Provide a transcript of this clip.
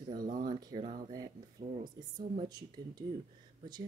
To the lawn care and all that and the florals. It's so much you can do, but just